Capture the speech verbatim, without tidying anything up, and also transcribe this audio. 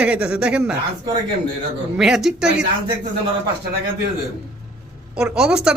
দেখাইতেছে, দেখেন না। ডান্স করে কেমনে এরকম? ম্যাজিকটা কি? ডান্স দেখতেছেন, ওরা পাঁচটা টাকা দিয়ে দেন। ওর অবস্থা।